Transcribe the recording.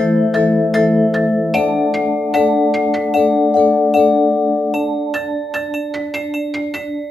(no speech)